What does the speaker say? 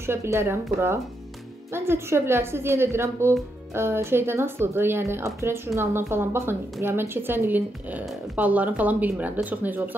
Düşə bilərəm bura. Məncə düşə bilərsiniz. Yenə də deyirəm, bu şeydən asılıdır. Yəni abituriyent jurnalından falan baxın. Yəni mən keçən ilin ballarını falan bilmirəm də çox necə olubsa.